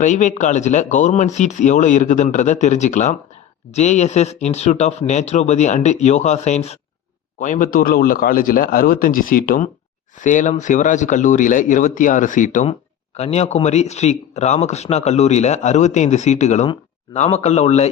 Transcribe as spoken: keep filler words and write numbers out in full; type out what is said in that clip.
Private காலேஜில் government seeds எவ்வளோ இருக்குதுன்றதை தெரிஞ்சுக்கலாம். J S S Institute of Naturopathy and Yoga Science கோயம்புத்தூரில் உள்ள காலேஜில் அறுபத்தஞ்சு சீட்டும், சேலம் சிவராஜ் கல்லூரியில் இருபத்தி ஆறு சீட்டும், கன்னியாகுமரி ஸ்ரீ ராமகிருஷ்ணா கல்லூரியில் அறுபத்தைந்து சீட்டுகளும், நாமக்கல்ல உள்ள.